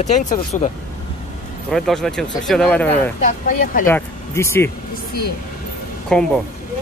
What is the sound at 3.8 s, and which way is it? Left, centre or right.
Speech, centre.